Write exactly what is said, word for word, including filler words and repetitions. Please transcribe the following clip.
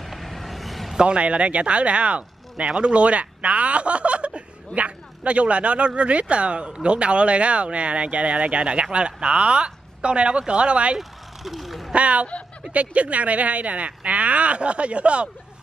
Con này là đang chạy tới nè, thấy không? Nè, bấm nút lui nè. Đó. Gặt. Nói chung là nó nó, nó rít là ngược đầu lên liền, thấy không? Nè, đang chạy nè, đang chạy nè, gặt lên nè. Đó. Con này đâu có cửa đâu mày. Thấy không? Cái chức năng này mới hay nè nè. Đó, dữ không?